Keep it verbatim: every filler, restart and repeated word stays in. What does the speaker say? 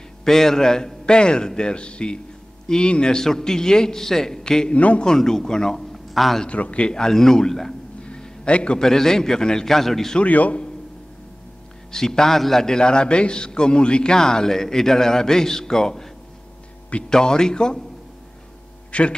Per perdersi in sottigliezze che non conducono altro che al nulla. Ecco per esempio che nel caso di Souriau si parla dell'arabesco musicale e dell'arabesco pittorico, cercando